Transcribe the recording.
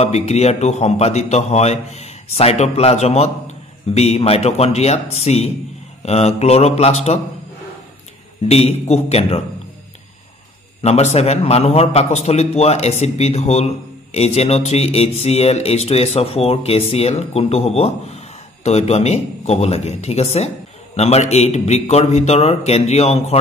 বিক্ৰিয়াটো সম্পাদিত হয় চাইটোপ্লাজমত, বি মাইটকণ্ড্ৰিয়াত, চি ক্ল'ৰ'প্লাষ্টত, D কোষকেন্দ্ৰত। Number 7, মানুহৰ পাকস্থলীত পোৱা এচিডবিধ হ'ল HNO3, HCl, H2SO4, KCl, কোনটো হ'ব? তো এইটো আমি ক'ব লাগে, ঠিক আছে। নাম্বাৰ 8, বৃক্কৰ ভিতৰৰ কেন্দ্ৰীয় অংশৰ